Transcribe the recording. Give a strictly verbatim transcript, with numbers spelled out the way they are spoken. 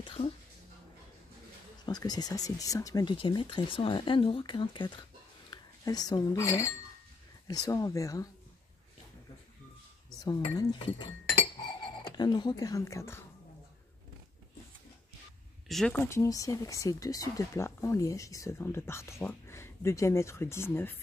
Je pense que c'est ça, c'est dix centimètres de diamètre et elles sont à un euro quarante-quatre. Elles sont dorées, elles sont en verre. Hein. Elles sont magnifiques. un euro quarante-quatre. Je continue ici avec ces dessus de plat en liège. Ils se vendent par trois, de diamètre dix-neuf.